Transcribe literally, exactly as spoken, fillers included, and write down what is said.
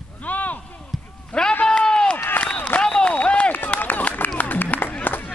Brawo! Brawo! Hej!